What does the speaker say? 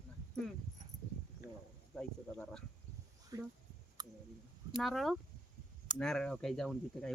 हम्म. तिकडं जायचं का जरा? कुठं? नारळ. नारळ काही जाऊन तिथं काय.